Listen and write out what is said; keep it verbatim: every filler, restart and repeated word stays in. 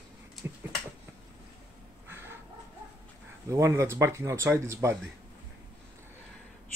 The one that's barking outside is Buddy.